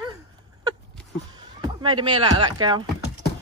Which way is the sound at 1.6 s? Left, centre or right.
Centre.